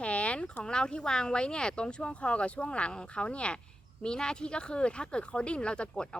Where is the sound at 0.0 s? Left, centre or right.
Left.